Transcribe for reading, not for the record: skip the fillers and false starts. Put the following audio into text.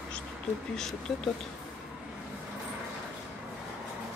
Что-то пишет этот.